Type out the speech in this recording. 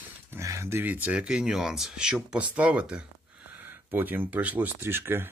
Дивіться, який нюанс. Щоб поставити, потім прийшлось трішки.